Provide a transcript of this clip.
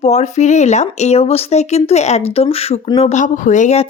পর ফিরে এলাম। এই অবস্থায় কিন্তু একদম শুকনো ভাব হয়ে গেছে।